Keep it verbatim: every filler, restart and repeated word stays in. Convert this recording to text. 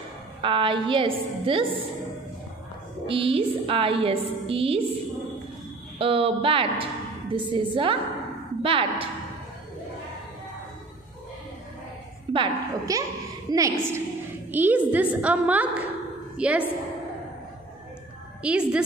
I S, this is, I S is a bat. This is a bat. Bat. Okay. Next, is this a mug? Yes. Is this